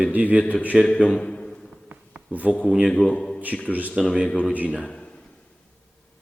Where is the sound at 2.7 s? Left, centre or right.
Centre.